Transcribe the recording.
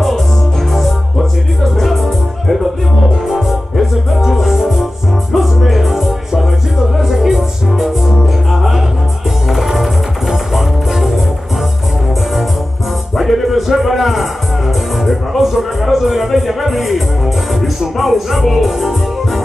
Cocinitas Pelón, el Rodrigo, ese Ferchus, Lúcifer, Suavecitos 13 Kids. Ajá. Vaya de para el famoso Cacaroso de la Bella Gaby y su Mau Gabo.